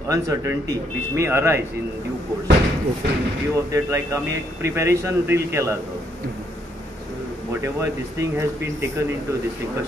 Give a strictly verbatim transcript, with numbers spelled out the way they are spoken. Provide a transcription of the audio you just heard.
Uncertainty which may arise in due course. In view of that, like आमी एक preparation drill केला तो. Whatever this thing has been taken into this thing.